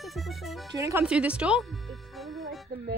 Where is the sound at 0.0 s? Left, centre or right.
Centre.